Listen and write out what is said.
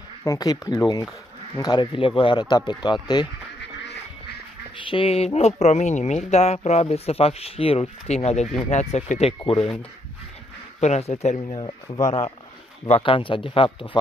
Un clip lung în care vi le voi arăta pe toate. Și nu promit nimic, dar probabil să fac și rutina de dimineață cât de curând, până se termină vara, vacanța, de fapt o fac.